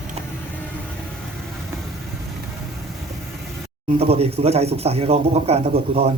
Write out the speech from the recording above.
ตำรวจเอกสุรชัยสุขใสรองผู้บังคับการตำรวจภูธร